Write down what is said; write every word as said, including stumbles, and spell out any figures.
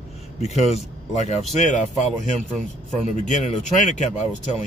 Because, like I've said, I followed him from, from the beginning of training camp. I was telling